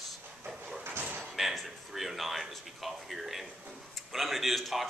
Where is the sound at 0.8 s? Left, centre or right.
Right.